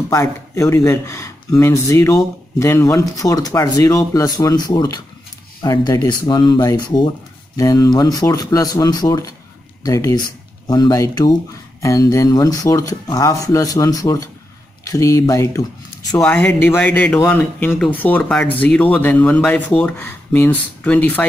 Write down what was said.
Part everywhere means 0, then 1/4 part, 0 plus 1/4 part, that is 1 by 4, then 1/4 plus 1/4, that is 1 by 2, and then 1/4 half plus 1/4, 3 by 2. So I had divided 1 into 4 parts, 0, then 1 by 4 means 25.